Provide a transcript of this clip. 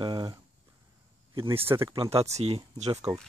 W jednej z setek plantacji drzew kauczukowych.